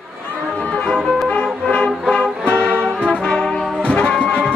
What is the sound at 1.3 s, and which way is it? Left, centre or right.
Music, left.